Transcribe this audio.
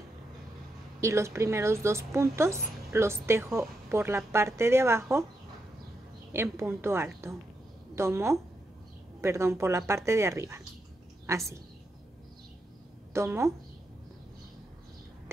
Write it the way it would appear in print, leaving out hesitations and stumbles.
Y los primeros dos puntos los tejo por la parte de abajo en punto alto. Tomo, perdón, por la parte de arriba, así. Tomo,